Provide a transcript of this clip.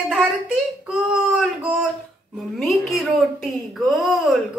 धरती गोल गोल, मम्मी की रोटी गोल।